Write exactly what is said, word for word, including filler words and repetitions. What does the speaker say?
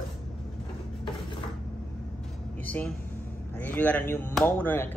You see? I think you got a new motor.